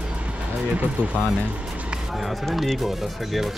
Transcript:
ये तो तूफान है। यहाँ से ना लीक हुआ था इसका गियर।